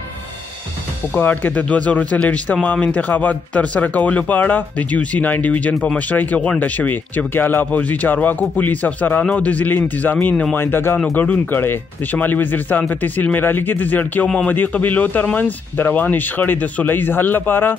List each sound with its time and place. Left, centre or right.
1.1 s speech: left